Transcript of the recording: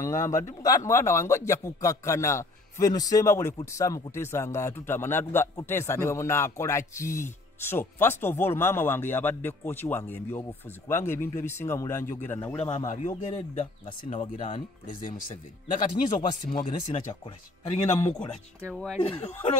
Ngamba nti mwana wange ojja kukakkana, ffe Sembabule kutisaamu kuteesa nga atutama natuga kuteesa ne bwe munaakola ki. So first of all, maama wange yabadde coach wange ebyobufuzi, kubanga ebintu ebisinga mulanjogera nawula maama abyogera edda nga sinnawagira ani President Museveni. Nakati nyinza okuba simuwagira naye sirina kyakukola ki, kati ngenda mumukola ki? Tewali.